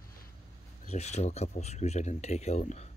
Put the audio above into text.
There's still a couple of screws I didn't take out.